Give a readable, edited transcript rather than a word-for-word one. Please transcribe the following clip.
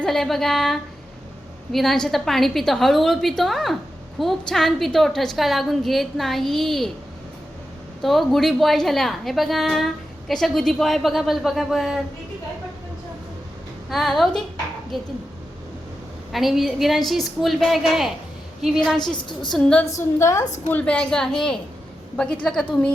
झालंय बघा. विरांश आता पाणी पितो, हळूहळू पितो हं. खूप छान पितो, ठसका लागून घेत नाही. तो गुडी बॉय झाला. हे बघा कशा गुडी बॉय, बघा बर, बघा बर. हा, राहू दे, घेते. आणि विरांशी स्कूल बॅग आहे ही. विरांशी सुंदर सुंदर स्कूल बॅग आहे. बघितलं का तुम्ही?